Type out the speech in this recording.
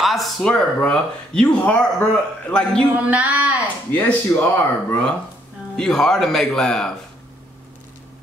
I swear, bro. You hard, bro. Like you. No, I'm not. Yes, you are, bro. No. You hard to make laugh.